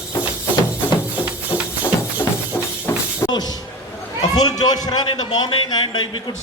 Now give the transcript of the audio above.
A full Josh run in the morning, and we could.